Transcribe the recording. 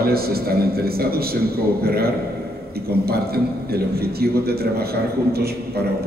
Están interesados en cooperar y comparten el objetivo de trabajar juntos para.